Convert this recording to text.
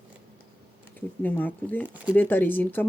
Тут нема куди. Куди та резинка?